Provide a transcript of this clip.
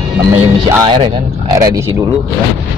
Namanya ngisi air ya kan, airnya diisi dulu ya kan.